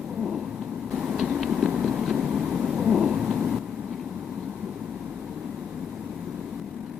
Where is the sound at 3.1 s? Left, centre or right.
Right.